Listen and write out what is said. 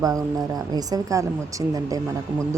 బాగున్నారా? వేసవికాలం వచ్చిందంటే మనకు ముందు.